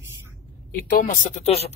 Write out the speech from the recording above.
И Томаса ты тоже.